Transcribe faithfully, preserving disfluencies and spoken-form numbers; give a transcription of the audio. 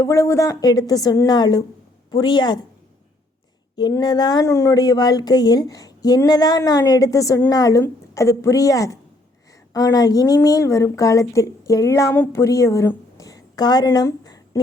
எவ்வளவுதான் எடுத்து சொன்னாலும் புரியாது. என்னதான் உன்னுடைய வாழ்க்கையில் என்னதான் நான் எடுத்து சொன்னாலும் அது புரியாது. ஆனால் இனிமேல் வரும் காலத்தில் எல்லாமும் புரிய வரும். காரணம்.